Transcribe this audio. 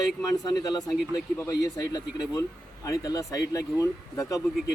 एक माणसाने त्याला सांगितलं की बाबा ये साईडला, तिकडे बोल, आणि त्याला साईडला घेऊन धक्काबुक्की केली.